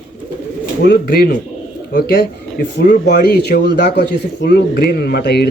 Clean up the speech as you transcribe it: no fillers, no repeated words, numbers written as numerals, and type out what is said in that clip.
Full green. Okay, ఈ full body ఈ చెవుల దాకా వచ్చేసి ఫుల్ గ్రీన్ అనమాట.